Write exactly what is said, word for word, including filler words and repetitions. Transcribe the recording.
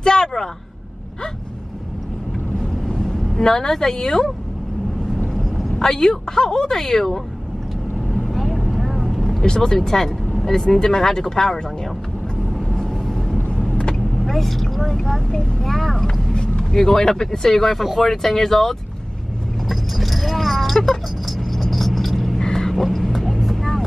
Deborah! Nana, is that you? Are you, how old are you? I don't know. You're supposed to be ten. I just did my magical powers on you. It's going up and down. You're going up, and, so you're going from four to ten years old? Yeah. It's not.